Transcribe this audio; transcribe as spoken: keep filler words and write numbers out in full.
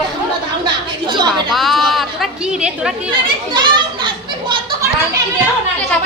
বাবা, তোরা কি রে, তোরা কি?